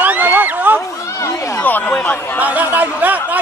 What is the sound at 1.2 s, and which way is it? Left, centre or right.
Speech, left.